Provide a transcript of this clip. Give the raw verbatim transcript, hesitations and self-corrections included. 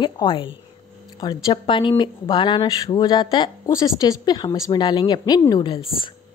Oil. और जब पानी में उबाल आना शुरू हो जाता है उस स्टेज पे हम इसमें डालेंगे अपने नूडल्स।